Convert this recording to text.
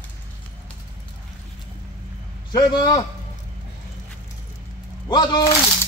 Trzyma! Ładuj!